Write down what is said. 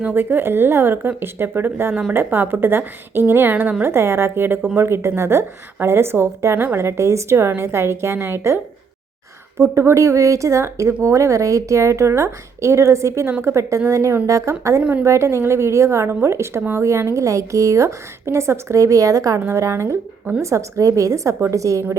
നോക്കിക്കോ, എല്ലാവർക്കും ഇഷ്ടപ്പെടും. ദാ നമ്മുടെ പാപ്പുട്ട് ദാ ഇങ്ങനെയാണ് നമ്മൾ തയ്യാറാക്കിയെടുക്കുമ്പോൾ കിട്ടുന്നത്. വളരെ സോഫ്റ്റാണ്, വളരെ ടേസ്റ്റുമാണ് ഇത് കഴിക്കാനായിട്ട്. പുട്ടുപൊടി ഉപയോഗിച്ച് ദാ ഇതുപോലെ വെറൈറ്റി ആയിട്ടുള്ള ഈ ഒരു റെസിപ്പി നമുക്ക് പെട്ടെന്ന് തന്നെ ഉണ്ടാക്കാം. അതിന് മുൻപായിട്ട് നിങ്ങൾ വീഡിയോ കാണുമ്പോൾ ഇഷ്ടമാവുകയാണെങ്കിൽ ലൈക്ക് ചെയ്യുക. പിന്നെ സബ്സ്ക്രൈബ് ചെയ്യാതെ കാണുന്നവരാണെങ്കിൽ ഒന്ന് സബ്സ്ക്രൈബ് ചെയ്ത് സപ്പോർട്ട് ചെയ്യുകയും കൂടി.